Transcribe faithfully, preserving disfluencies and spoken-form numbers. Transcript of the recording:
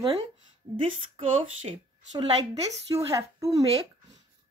This curve shape. So like this you have to make.